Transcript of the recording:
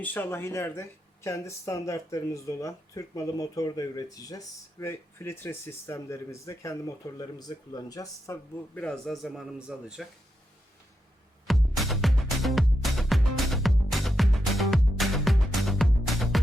İnşallah ileride kendi standartlarımızda olan Türk malı motor da üreteceğiz ve filtre sistemlerimizde kendi motorlarımızı kullanacağız. Tabii bu biraz daha zamanımızı alacak.